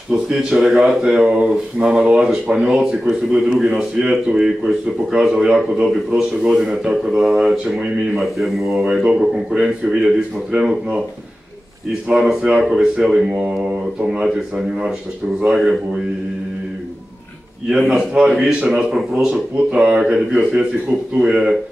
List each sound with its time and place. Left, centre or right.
0.1 s speech: centre
8.2 s speech: centre
8.8 s speech: centre
12.1 s speech: centre
13.3 s a man's voice: right
15.4 s speech: centre
17.6 s speech: centre
17.9 s a man's voice: right